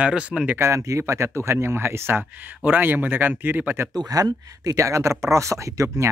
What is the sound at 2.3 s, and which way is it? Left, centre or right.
Speech, right.